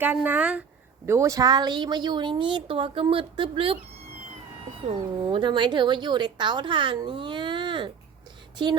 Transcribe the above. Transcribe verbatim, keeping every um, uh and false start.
กันนะ ดูชาลีมาอยู่ในนี่ตัวก็มืดตึบลึบ โอ้โหทำไมเธอมาอยู่ในเตาถ่านเนี่ย ที่